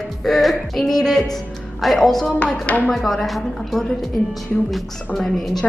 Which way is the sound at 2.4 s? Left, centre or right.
Left.